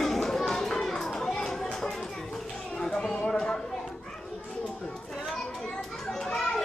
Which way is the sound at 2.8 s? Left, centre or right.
Centre.